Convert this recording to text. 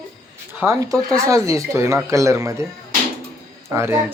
हा आणि तो तसाच दिसतोय ना कलर मध्ये आर्यन.